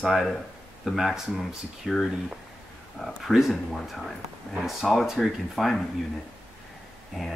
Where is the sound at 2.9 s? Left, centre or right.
Centre.